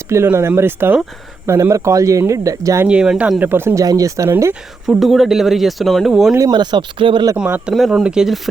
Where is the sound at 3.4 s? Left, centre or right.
Right.